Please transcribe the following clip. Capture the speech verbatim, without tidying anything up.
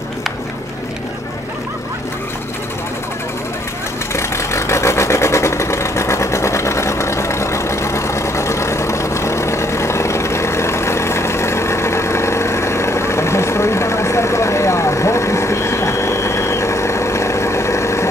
Takže stroj už máme nastartovaný a holky z Těšína.